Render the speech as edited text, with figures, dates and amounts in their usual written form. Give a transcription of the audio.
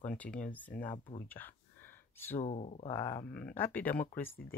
Continues in Abuja. So, happy Democracy Day.